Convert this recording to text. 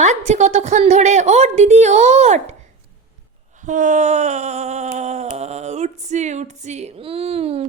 বাজছে কতক্ষণ ধরে, ওঠ দিদি ওঠ। উঠছি উঠছি।